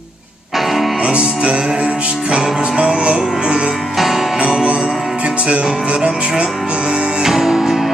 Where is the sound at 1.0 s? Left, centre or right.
Right.